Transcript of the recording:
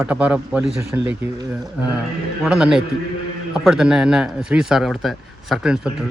Vattappara police സ്റ്റേഷനിലേക്ക് ഉടൻ തന്നെ എത്തി. അപ്പോൾ തന്നെ എന്നെ ശ്രീ സാർ, അവിടുത്തെ സർക്കിൾ ഇൻസ്പെക്ടർ.